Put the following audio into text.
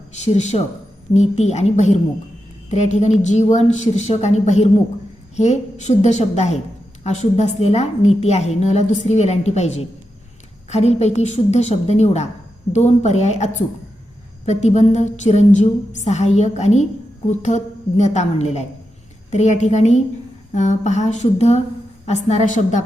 शीर्षक, नीती आणि बहिर्मुख. तर या ठिकाणी जीवन, शीर्षक आणि बहिर्मुख हे शुद्ध शब्द आहेत. अशुद्ध असलेला नीती आहे. नला दुसरी वेलांटी पाहिजे. खालीलपैकी शुद्ध शब्द निवडा. दोन पर्याय अचूक. प्रतिबंध, चिरंजीव, सहाय्यक आणि कृतज्ञता म्हणलेला आहे. तर या ठिकाणी पहा, शुद्ध असणारा शब्द.